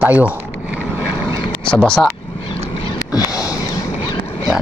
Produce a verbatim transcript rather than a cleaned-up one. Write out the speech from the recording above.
Tayo sa basa. Yan.